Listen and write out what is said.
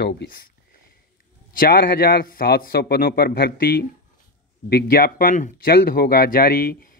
24। 4700 पदों पर भर्ती, विज्ञापन जल्द होगा जारी।